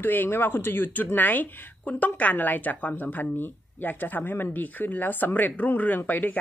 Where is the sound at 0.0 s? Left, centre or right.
Left.